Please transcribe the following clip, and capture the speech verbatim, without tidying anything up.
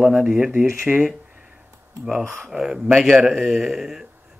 Nə deyir? Deyir ki, bax, məgər e,